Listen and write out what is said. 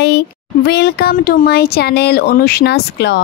Welcome to my channel Anushna's Club.